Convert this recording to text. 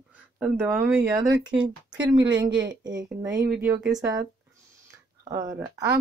और दुआ में याद रखें। फिर मिलेंगे एक नई वीडियो के साथ। और आप।